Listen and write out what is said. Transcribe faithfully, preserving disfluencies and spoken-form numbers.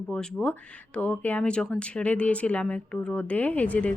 বসবো। তো ওকে আমি যখন ছেড়ে দিয়েছিলাম একটু রোদে, এই যে।